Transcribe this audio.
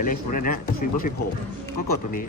เลขสมมติอันเนี้ยซื้อเบอร์16 ก็กดตรงนี้